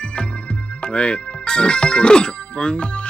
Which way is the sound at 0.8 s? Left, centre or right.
Left.